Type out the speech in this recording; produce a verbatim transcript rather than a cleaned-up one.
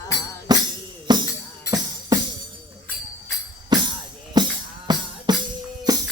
Radhe.